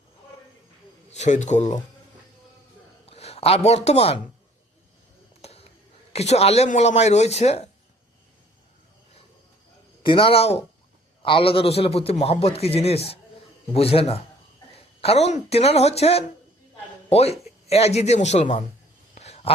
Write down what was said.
শহীদ করলো। আর বর্তমান কিছু আলেম ওলামাই রয়েছে, তিনারাও আল্লাহ রসুলের প্রতি মহব্বত কি জিনিস বুঝে না, কারণ তিনারা হচ্ছেন ওই ইয়াজিদি মুসলমান।